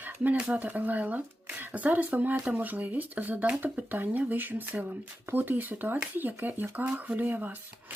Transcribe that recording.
Мене звати Елела. Зараз ви маєте можливість задати питання вищим силам по тій ситуації, яка хвилює вас.